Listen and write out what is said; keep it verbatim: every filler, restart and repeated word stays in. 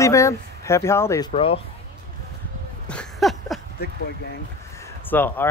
Man, happy holidays, bro. Thick boy gang. So, all right.